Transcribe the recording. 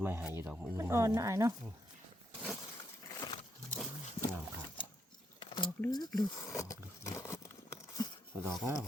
ไม่ให้ดอกมือ มันอ่อนนะอ้ายเนาะ งามครับ ดอกลึกลึก ดอกงาม